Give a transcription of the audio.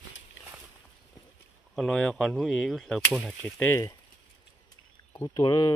Còn nói còn nuôi ước lỡ buồn là chế tê. Cú tua.